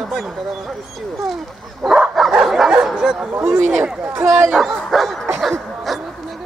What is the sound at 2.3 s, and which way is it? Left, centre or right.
Dog, centre.